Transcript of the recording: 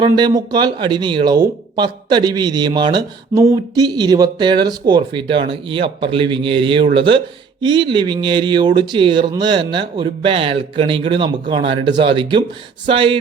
12.75 അടി നീളവും 10 അടി വീതിയുമാണ്. 127.5 സ്ക്വയർ ഫീറ്റാണ് ഈ upper living area ഉള്ളത്. ഈ ലിവിങ് ഏരിയയോട് ചേർന്ന് തന്നെ ഒരു ബാൽക്കണി കൂടി നമുക്ക് കാണാനായിട്ട് സാധിക്കും. സൈഡ്.